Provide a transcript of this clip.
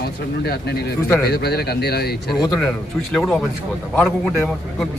సంవత్సరం నుండి అట్నే చూస్తాను. పేద ప్రజలకు అందేలా ఇప్పుడు పోతున్నాను, చూసి లేకుండా వాపస్ తీసుకుపోతా. వాడుకోకుంటే ఏమో.